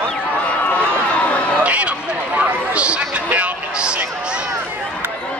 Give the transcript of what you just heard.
Gain of 4, second down and 6.